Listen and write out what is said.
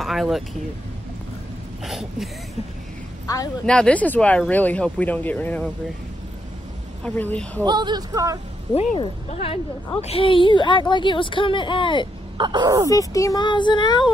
I look cute. I look. Now this is where I really hope we don't get ran over. I really hope. Well, there's a car. Where? Behind us. Okay, you act like it was coming at 50 miles an hour.